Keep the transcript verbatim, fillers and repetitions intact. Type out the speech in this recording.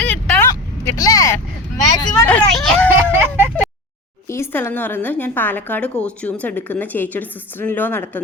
കിട്ടണം, കിട്ടില്ലേ? Maximum try. ഈ സ്ഥലം എന്ന് പറയുന്നത് ഞാൻ പാലക്കാട് കോസ്റ്റ്യൂംസ് എടുക്കുന്ന ചേച്ചിയുടെ sister in law നടത്തുന്ന.